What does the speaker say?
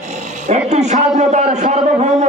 একটি স্বাধীনতার সার্বভৌম।